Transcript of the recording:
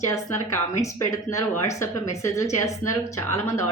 చేస్తున్నారు, కామెంట్స్ పెడుతున్నారు, వాట్సాప్లో మెసేజ్లు చేస్తున్నారు, చాలామంది.